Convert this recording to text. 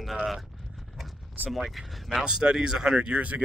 Some like mouse studies 100 years ago.